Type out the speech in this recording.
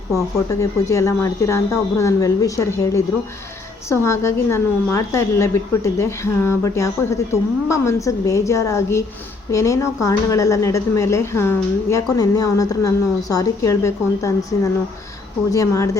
ಫೋಟೋಗೆ ಪೂಜೆ ಎಲ್ಲ ಮಾಡ್ತೀರಾ ಅಂತ ಒಬ್ಬರು ನನ್ನ ವೆಲ್ವಿಷರ್ ಹೇಳಿದರು. ಸೊ ಹಾಗಾಗಿ ನಾನು ಮಾಡ್ತಾ ಇರಲಿಲ್ಲ, ಬಿಟ್ಬಿಟ್ಟಿದ್ದೆ. ಬಟ್ ಯಾಕೋ ಈ ಸತಿ ತುಂಬ ಮನ್ಸಿಗೆ ಬೇಜಾರಾಗಿ ಏನೇನೋ ಕಾರಣಗಳೆಲ್ಲ ನಡೆದ ಮೇಲೆ ಯಾಕೋ ನಿನ್ನೆ ಅವನ ಹತ್ರ ನಾನು ಸಾರಿ ಕೇಳಬೇಕು ಅಂತ ಅನಿಸಿ ನಾನು ಪೂಜೆ ಮಾಡಿದೆ.